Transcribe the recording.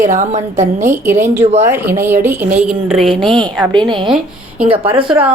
ராமன் தன்னை இறைஞ்சுவார் இணையடி இணைகின்றேனே அப்படின்னு இங்கே.